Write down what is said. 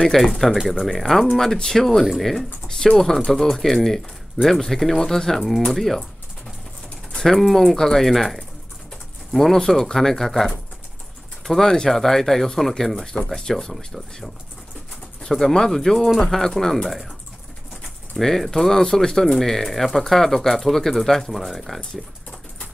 回言ったんだけどね、あんまり地方にね、市町村都道府県に全部責任を持たせるのは無理よ。専門家がいない。ものすごく金かかる。登山者は大体よその県の人か市町村の人でしょ。それからまず情報の把握なんだよ。ね、登山する人にね、やっぱカードか届け出を出してもらわないかんし。